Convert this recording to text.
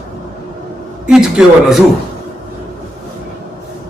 એ જ કહેવાનો છું.